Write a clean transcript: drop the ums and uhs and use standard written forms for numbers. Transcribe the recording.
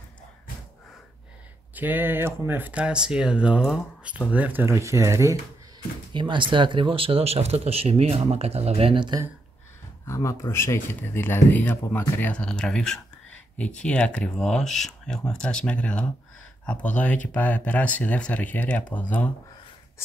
Και έχουμε φτάσει εδώ στο δεύτερο χέρι. Είμαστε ακριβώς εδώ σε αυτό το σημείο, άμα καταλαβαίνετε, άμα προσέχετε δηλαδή, από μακριά θα το τραβήξω. Εκεί ακριβώς έχουμε φτάσει μέχρι εδώ. Από εδώ έχει περάσει δεύτερο χέρι, από εδώ.